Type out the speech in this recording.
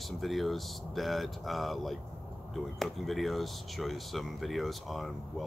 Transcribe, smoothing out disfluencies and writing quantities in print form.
Some videos that like doing cooking videos, show you some videos on